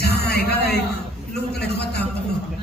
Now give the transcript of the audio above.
ใช่ก็เลยลูกก็เลยคลอดตามกำหนด